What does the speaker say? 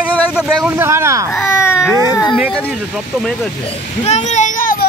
তো বেগুন দেখা না, মেখে দিয়েছে, সব তো মেখেছে।